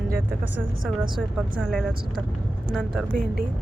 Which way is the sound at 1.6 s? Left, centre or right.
Centre.